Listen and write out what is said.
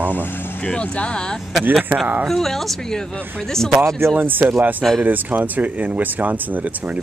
Good. Well, duh. Yeah. Who else were you going to vote for? This Bob Dylan said last night at his concert in Wisconsin that it's going to